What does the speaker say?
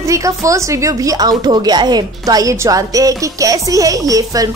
3 का first review भी out हो गया है, तो आइए जानते हैं कि कैसी है ये फिल्म।